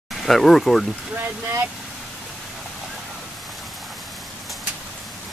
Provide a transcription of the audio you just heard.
All right, we're recording. Redneck.